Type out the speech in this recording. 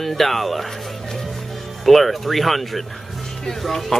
$1. Blur, 300.